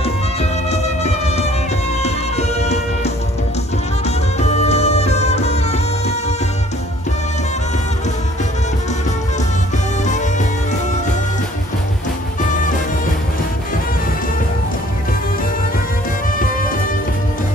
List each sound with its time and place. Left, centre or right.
0.4 s music: centre
4.4 s music: left